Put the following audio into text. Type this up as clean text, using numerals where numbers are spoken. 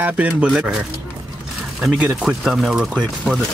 Happened, but let me get a quick thumbnail real quick for the.